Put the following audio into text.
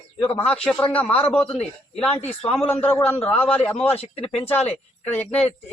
ఇది ఒక మహాక్షేత్రంగా మారబోతుంది. ఇలాంటి స్వాములందరూ కూడా రావాలి, అమ్మవారి శక్తిని పెంచాలి. ఇక్కడ యజ్ఞ.